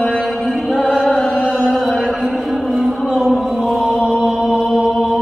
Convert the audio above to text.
إله إلا الله.